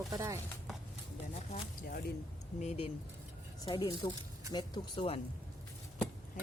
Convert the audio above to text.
ก็ได้ เดี๋ยวนะคะ เดี๋ยวเอาดิน มีดิน ใช้ดินทุกเม็ดทุกส่วน